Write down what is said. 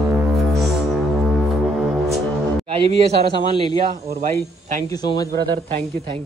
आज भी ये सारा सामान ले लिया। और भाई thank you so much brother, thank you, thank.